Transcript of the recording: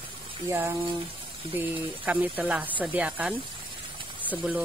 yang kami telah sediakan sebelum.